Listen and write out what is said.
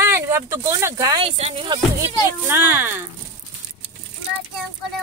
And we have to go na, guys. And we have to eat na.